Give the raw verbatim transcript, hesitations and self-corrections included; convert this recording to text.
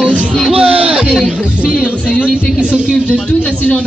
Aussi l'unité Kfir, c'est l'unité qui s'occupe de toute la Cisjordanie.